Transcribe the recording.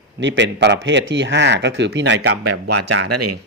นี่เป็นประเภทที่ 5 ก็คือพินัยกรรมแบบวาจานั่นเอง